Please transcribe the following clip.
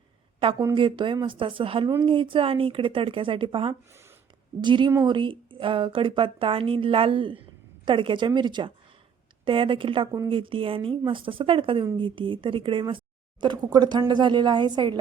टाकून घेतोय. मस्त असं हलवून घ्यायचं आणि इकडे तडक्यासाठी पहा जिरी, मोहरी, कढीपत्ता आणि लाल तडक्याच्या मिरच्या त्या देखील टाकून घेते आणि मस्त असं तडका देऊन घेते. तर इकडे मस्त तर कुकर थंड झालेला आहे साईडला.